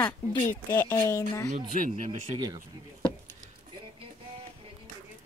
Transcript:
Bitė eina. Nu dzin, nebešnekėk.